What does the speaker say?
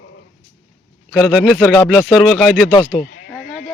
खरं तर निसर्ग आपल्याला सर्व काय देत असतो.